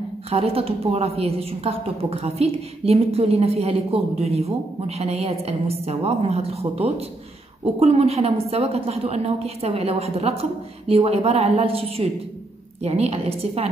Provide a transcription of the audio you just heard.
خريطة طوبوغرافيه، c'est une carte topographique اللي مثلوا لينا فيها les courbes de niveau، منحنيات المستوى هما هاد الخطوط. وكل منحنى مستوى كتلاحظوا انه كيحتوي على واحد الرقم اللي هو عبارة عن l'altitude، يعني الارتفاع.